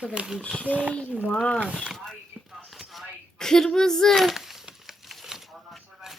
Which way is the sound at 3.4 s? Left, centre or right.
Centre.